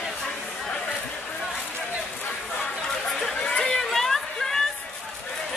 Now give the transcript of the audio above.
To your left, Chris.